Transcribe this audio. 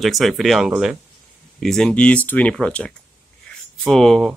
Sorry for the angle there. Using these two in the project. For